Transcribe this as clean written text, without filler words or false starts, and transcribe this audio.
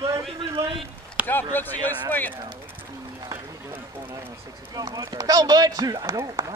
Good job, Brooksy. Way to swing it. Come on, Butch. Dude, I don't.